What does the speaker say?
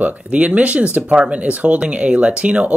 The admissions department is holding a Latino